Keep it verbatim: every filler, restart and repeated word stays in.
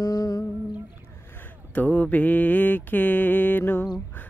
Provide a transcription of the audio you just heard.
তবে কেন?